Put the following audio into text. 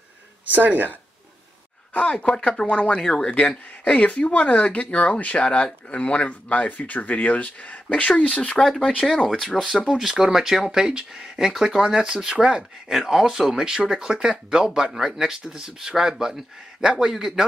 Signing out. Hi, Quadcopter 101 here again. Hey, if you want to get your own shout out in one of my future videos, make sure you subscribe to my channel. It's real simple. Just go to my channel page and click on that subscribe. And also make sure to click that bell button right next to the subscribe button. That way you get